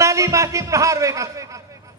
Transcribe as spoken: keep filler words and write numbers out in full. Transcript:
कर्णालीमाथि प्रहार भएका छन्।